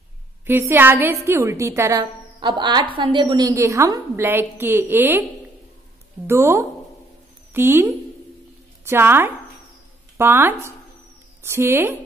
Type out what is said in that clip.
फिर से आगे इसकी उल्टी तरफ। अब 8 फंदे बुनेंगे हम ब्लैक के। 1 2 3 4 5 6।